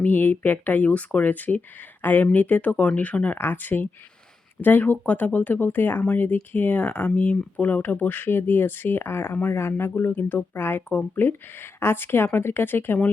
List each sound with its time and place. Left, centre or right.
0.0 s speech: left
3.3 s speech: left